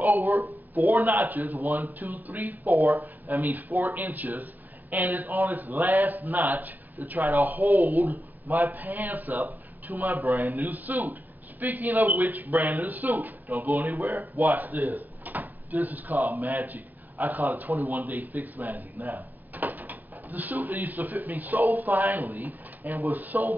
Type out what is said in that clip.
Over 4 notches, 1, 2, 3, 4, that means 4 inches, and it's on its last notch to try to hold my pants up to my brand new suit. Speaking of which, brand new suit, don't go anywhere, watch this. This is called magic. I call it 21-day fix magic now. The suit that used to fit me so finely and was so